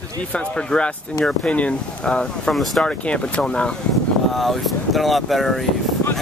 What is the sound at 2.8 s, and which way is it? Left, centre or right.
Speech, centre.